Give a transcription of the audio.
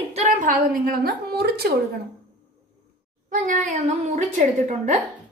ഇത്രയും ഭാഗം നിങ്ങളൊന്ന് മുറിച്ചു കൊടുക്കണം. അപ്പം ഞാൻ ഇതൊന്ന് മുറിച്ചെടുത്തിട്ടുണ്ട്.